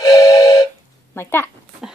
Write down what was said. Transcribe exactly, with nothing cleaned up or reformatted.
Like that.